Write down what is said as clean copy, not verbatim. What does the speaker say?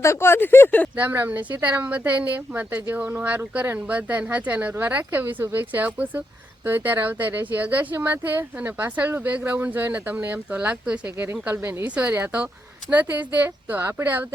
તો કોણ? રામ રામ ને સીતારામ બધાને. માતાજી હોનું સારું કરે ને બધાને હાચા નરવા રાખે એવી શુભેચ્છા આપું છું. તો અત્યારે આવતા રહેશે અગાશી માથે અને પાછળનું બેકગ્રાઉન્ડ જોઈને તમને એમ તો લાગતું છે કે રિંકલબેન ઈશ્વર્યા તો નથી જ તે. તો આપણે આવતા.